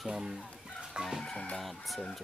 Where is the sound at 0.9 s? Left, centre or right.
Right.